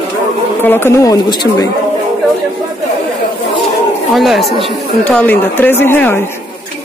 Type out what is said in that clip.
Coloca no ônibus também. Olha essa, gente, como tá linda. R$ 13.